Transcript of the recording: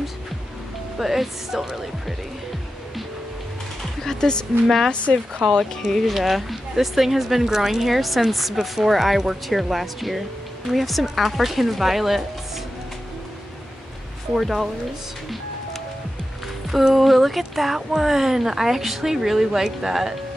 But it's still really pretty. We got this massive colocasia. This thing has been growing here since before I worked here last year. We have some African violets. $4. Ooh, look at that one. I actually really like that.